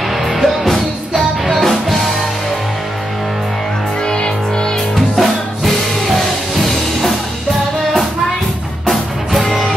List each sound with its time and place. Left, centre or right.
0.1 s music: centre
4.0 s music: left
4.9 s music: centre